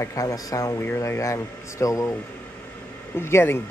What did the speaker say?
I kind of sound weird. I'm still a little getting